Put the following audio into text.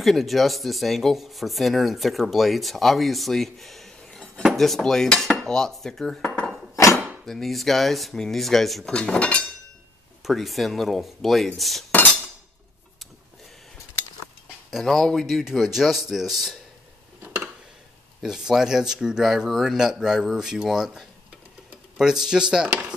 You can adjust this angle for thinner and thicker blades. Obviously, this blade's a lot thicker than these guys. I mean, these guys are pretty, pretty thin little blades. And all we do to adjust this is a flathead screwdriver or a nut driver if you want. But it's just that.